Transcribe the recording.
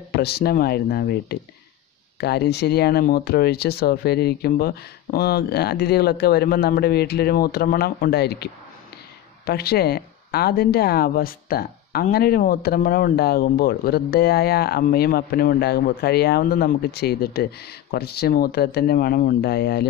പ്രശ്നമായിരുന്നു ആ വീട്ടിൽ. കാര്യം ശരിയാണ്, മൂത്രമൊഴിച്ച് സോഫയിലിരിക്കുമ്പോൾ അതിഥികളൊക്കെ വരുമ്പോൾ നമ്മുടെ വീട്ടിലൊരു മൂത്രമണം ഉണ്ടായിരിക്കും. പക്ഷേ അതിൻ്റെ അവസ്ഥ, അങ്ങനെ ഒരു മൂത്രമണം ഉണ്ടാകുമ്പോൾ, വൃദ്ധയായ അമ്മയും അപ്പനും ഉണ്ടാകുമ്പോൾ കഴിയാവുന്നത് നമുക്ക് ചെയ്തിട്ട് കുറച്ച് മൂത്രത്തിൻ്റെ മണം ഉണ്ടായാലും.